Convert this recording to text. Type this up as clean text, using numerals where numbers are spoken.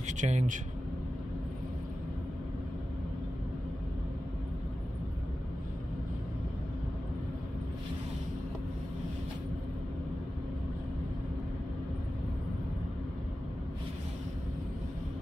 Exchange.